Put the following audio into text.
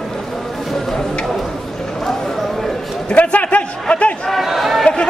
До конца, къэтэдж, къэтэдж!